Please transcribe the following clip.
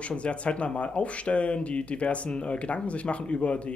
Schon sehr zeitnah mal aufstellen, die diversen Gedanken sich machen über die